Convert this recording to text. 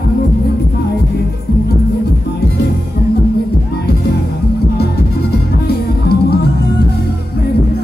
ลูกเล่นไป ตรงนั้นเล่นไปตรงนั้นเล่นไป ไม่เอามาเลยไม่